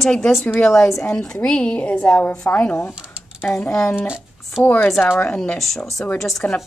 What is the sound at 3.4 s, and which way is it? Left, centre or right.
Speech, left.